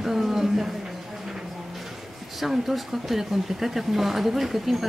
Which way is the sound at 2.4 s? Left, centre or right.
Centre.